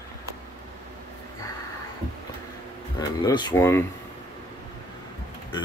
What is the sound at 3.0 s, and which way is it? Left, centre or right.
Speech, centre.